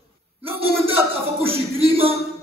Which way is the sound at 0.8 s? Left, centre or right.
Right.